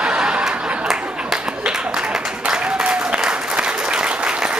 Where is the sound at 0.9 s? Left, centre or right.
Centre.